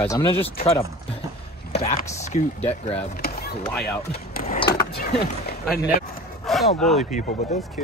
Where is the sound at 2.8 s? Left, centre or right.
Left.